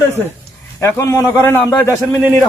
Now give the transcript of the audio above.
এখন মনে করেন আমরা দেশের মিনে।